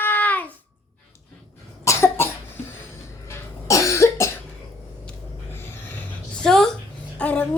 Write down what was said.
So, harapnya.